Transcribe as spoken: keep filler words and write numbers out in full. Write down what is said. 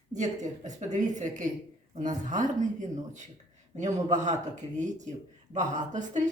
Дітки, ось подивіться, який у нас гарний віночок. В ньому багато квітів, багато стрічок.